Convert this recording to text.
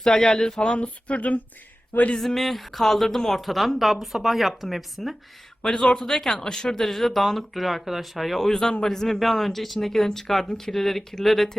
Güzel yerleri falan da süpürdüm. Valizimi kaldırdım ortadan. Daha bu sabah yaptım hepsini. Valiz ortadayken aşırı derecede dağınık duruyor arkadaşlar ya. O yüzden valizimi bir an önce içindekilerini çıkardım. Kirlileri kirlilere,